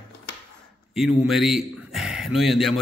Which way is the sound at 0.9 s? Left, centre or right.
Centre.